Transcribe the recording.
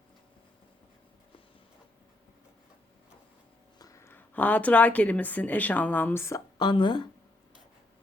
Hatıra kelimesinin eş anlamlısı anı.